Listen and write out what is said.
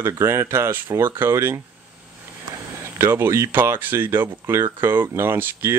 The granitized floor coating, double epoxy, double clear coat, non-skid.